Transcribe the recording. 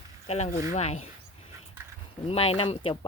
กำลังวุ่นวาย วุ่นวายนำเจ้า